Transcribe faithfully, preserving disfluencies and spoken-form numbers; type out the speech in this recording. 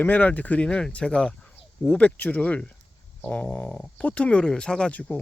에메랄드 그린을 제가 오백 주를 어, 포트묘를 사가지고.